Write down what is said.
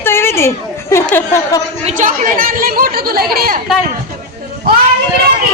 विधी. मी चॉकलेट आणलंय मोठं तुला, इकडे ये. काय?